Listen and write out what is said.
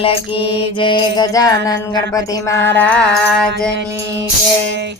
કી જય, ગજાનન ગણપતિ મહારાજની જય.